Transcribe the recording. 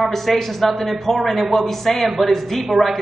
Conversation's nothing important in what we saying, but it's deeper. I can.